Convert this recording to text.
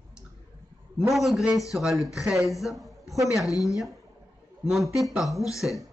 Mon regret sera le 13, première ligne, monté par Roussel.